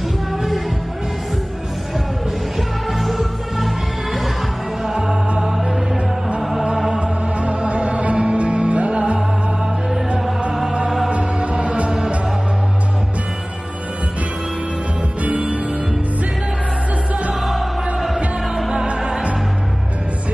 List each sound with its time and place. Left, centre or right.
2.9 s music: centre
4.9 s music: right
7.0 s music: right
11.1 s music: right
15.2 s music: right
17.5 s music: centre